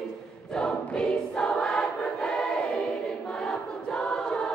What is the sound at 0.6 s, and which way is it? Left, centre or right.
Choir, centre.